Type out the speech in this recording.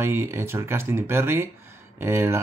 Hay hecho el casting de Perry. La